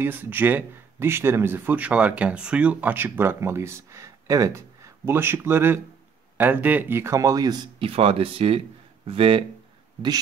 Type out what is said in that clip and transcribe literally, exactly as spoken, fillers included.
C. Dişlerimizi fırçalarken suyu açık bırakmalıyız. Evet, bulaşıkları elde yıkamalıyız ifadesi ve diş